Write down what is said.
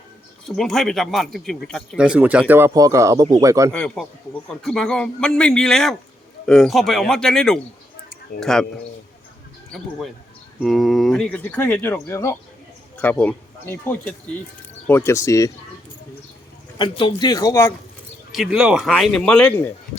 สมุนไพรประจำบ้านจึงสิรู้จัก จังสิรู้จักแต่ว่าพ่อก็เอามาปลูกไว้ก่อน เออพ่อก็ปลูกไว้ก่อนคือหมายความว่ามันไม่มีแล้ว เออ พ่อไปเอามาจากในดง ครับ แล้วปลูกไว้ อืม อันนี้ก็จะเคยเห็นอยู่ดอกเดียวเนาะ ครับผม นี่โพธิ์เจ็ดสี โพธิ์เจ็ดสี อันตรงที่เขาว่ากินแล้วหายเนี่ยมะเร็งเนี่ย